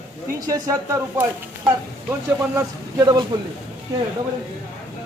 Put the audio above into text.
376 रुपये, 250 के डबल खुल्ले के डबल.